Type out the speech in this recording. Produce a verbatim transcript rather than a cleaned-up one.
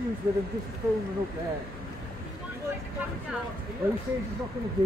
With him just filming up there. Well, he says he's not going to do.